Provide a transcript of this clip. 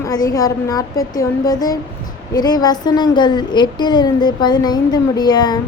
அதிகாரம் 49, இறை வசனங்கள் 8-15 முடிய.